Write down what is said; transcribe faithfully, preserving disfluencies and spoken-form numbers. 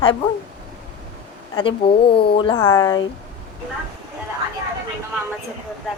हाय बोल, अरे बोल हाय. तर आणि पूर्ण मामाचं घर.